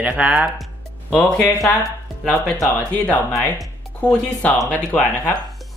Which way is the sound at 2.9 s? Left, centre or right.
Left.